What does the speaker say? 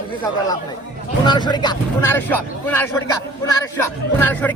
লাভ নাই। 1500 টাকা, 1500, 1500 টাকা, 1500, 1500।